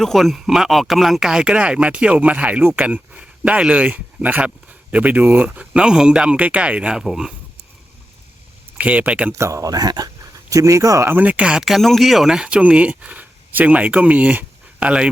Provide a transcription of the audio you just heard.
ทุกคนมาออกกำลังกายก็ได้มาเที่ยวมาถ่ายรูปกันได้เลยนะครับ เดี๋ยวไปดูน้องหงส์ดำใกล้ๆนะครับผม โอเคไปกันต่อนะฮะ คลิปนี้ก็เอาบรรยากาศการท่องเที่ยวนะ ช่วงนี้ เชียงใหม่ก็มีอะไร